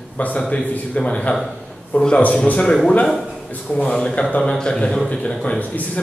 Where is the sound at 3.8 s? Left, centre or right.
Centre.